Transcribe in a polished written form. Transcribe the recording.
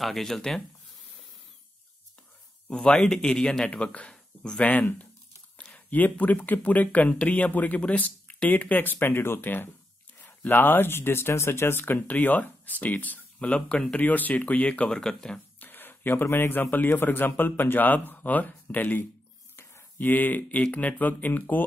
आगे चलते हैं। Wide area network van, ये पूरे के पूरे कंट्री या पूरे के पूरे स्टेट पे एक्सपेंडेड होते हैं। Large distance such as country और स्टेट्स, मतलब कंट्री और स्टेट को ये कवर करते हैं। यहाँ पर मैंने एग्जांपल लिया, फॉर एग्जांपल पंजाब और दिल्ली, ये एक नेटवर्क, इनको।